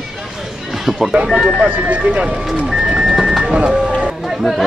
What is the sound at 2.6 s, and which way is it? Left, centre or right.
Music, centre.